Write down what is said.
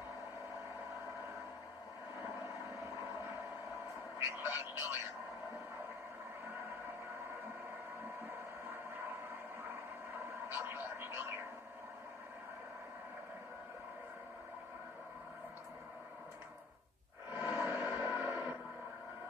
Inside, still there. Outside, still there.